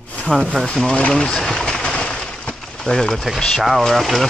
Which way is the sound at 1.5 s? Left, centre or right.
Centre.